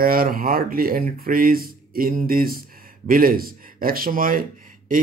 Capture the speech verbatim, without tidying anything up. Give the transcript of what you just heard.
Hardly any trees in this village. একসময়। এই।